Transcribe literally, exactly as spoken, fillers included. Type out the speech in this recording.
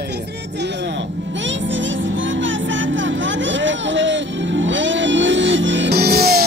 Es redzēju. Jā. Visi, visi kopā sakam, labi? Eglīt! Eglīt!